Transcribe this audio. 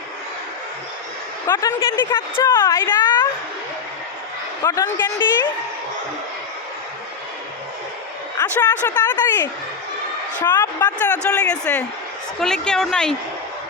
Cotton candy খাচ্ছ আইরা? Cotton candy. আসো আসো তাড়াতাড়ি, সব বাচ্চারা চলে গেছে স্কুলে, কেউ নাই।